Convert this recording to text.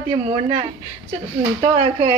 啲門啊，出唔到啊佢。